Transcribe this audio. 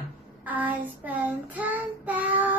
I spent 10,000.